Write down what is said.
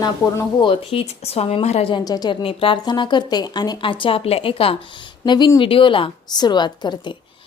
पूर्ण होत हीच स्वामी महाराजांच्या चरणी प्रार्थना करते आणि आजच्या आपल्या एका नवीन व्हिडिओला सुरुवात करते.